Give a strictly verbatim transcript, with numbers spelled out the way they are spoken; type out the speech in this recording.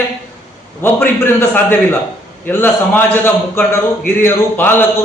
ಒಬ್ಬರಿಬ್ಬರಿಂದ ಸಾಧ್ಯವಿಲ್ಲ. ಎಲ್ಲ ಸಮಾಜದ ಮುಖಂಡರು, ಹಿರಿಯರು, ಪಾಲಕರು.